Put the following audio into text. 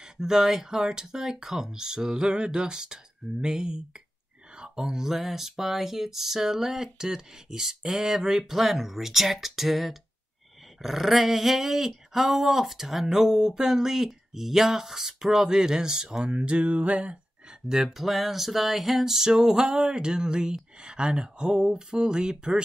Thy heart thy counselor dost make, unless by it selected is every plan rejected. Ray, how oft and openly Yah's providence undoeth the plans thy hand so ardently and hopefully.